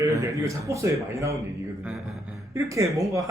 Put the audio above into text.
이거 작법서에 많이 나온 얘기거든요. 이렇게 뭔가.